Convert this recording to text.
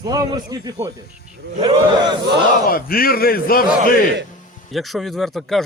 Слава морській піхоті! Слава, вірний завжди! Якщо відверто кажучи,